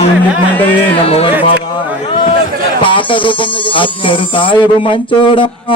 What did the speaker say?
ఏం చెప్పమంటే నా మొగని బాధ. పాట రూపంలో. అత్తరు సాయబు మంచోడమ్మా.